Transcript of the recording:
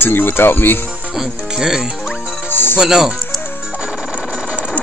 Continue without me. Okay. But no.